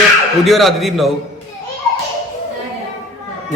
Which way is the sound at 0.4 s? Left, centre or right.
Centre.